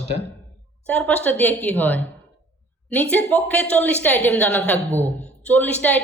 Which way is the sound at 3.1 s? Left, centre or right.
Centre.